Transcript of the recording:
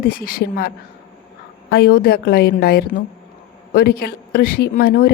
ശിഷ്യന്മാർ അയോദ്ധാക്കളായുണ്ടായിരുന്നു. ഒരിക്കൽ ഋഷി.